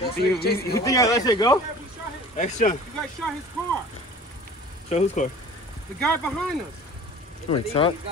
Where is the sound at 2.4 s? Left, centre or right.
Left.